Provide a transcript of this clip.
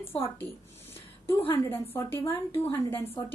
40, 241, 242.